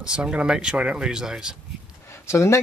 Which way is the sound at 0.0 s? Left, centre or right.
Centre.